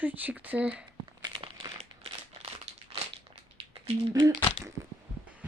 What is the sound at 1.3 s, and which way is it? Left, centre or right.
Crumpling, right.